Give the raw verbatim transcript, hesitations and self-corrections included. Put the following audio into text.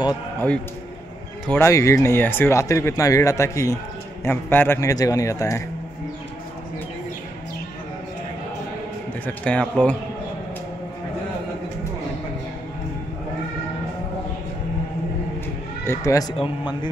बहुत अभी थोड़ा भी भीड़ नहीं है। शिवरात्रि को इतना भीड़ आता है कि यहाँ पे पैर रखने की जगह नहीं रहता है। देख सकते हैं आप लोग। एक तो ऐसी मंदिर।